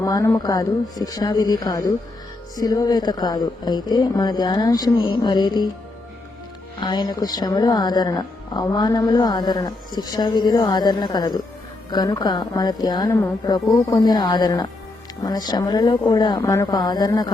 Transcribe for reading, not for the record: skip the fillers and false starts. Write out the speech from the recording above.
అవమానము కాదు, శిక్షావిధి కాదు, సిలువవేత కాదు. అయితే మన ధ్యానాంశం మరేది? ఆయనకు శ్రమలో ఆదరణ, అవమానములో ఆదరణ, శిక్షావిధిలో ఆదరణ కలదు. గనుక మన ధ్యానము ప్రభువు పొందిన ఆదరణ. మన శ్రమలలో కూడా మనకు ఆదరణ.